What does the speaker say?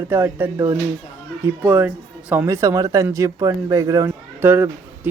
वाटतात दोन्ही. ही पण स्वामी समर्थांची पण बॅकग्राऊंड तर.